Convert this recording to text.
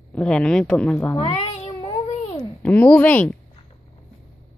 Okay, let me put my volume. Why aren't you moving? I'm moving.